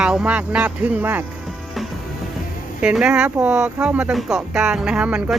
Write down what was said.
าวมากน่าทึ่งมาก เห็นไหมคะพอเข้ามาตรงเกาะกลางนะคะ มันก็